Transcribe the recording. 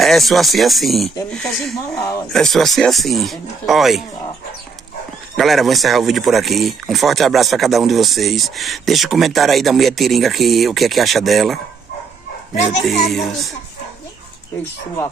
É só assim assim. Tem muitas irmãs lá, olha. É só assim assim. Oi. Galera, vou encerrar o vídeo por aqui. Um forte abraço pra cada um de vocês. Deixa o comentário aí da mulher Tiringa aqui, o que é que acha dela. Meu Deus. Sua.